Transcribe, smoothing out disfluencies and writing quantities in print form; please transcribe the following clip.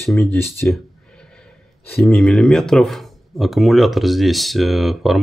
77 миллиметров. Аккумулятор здесь.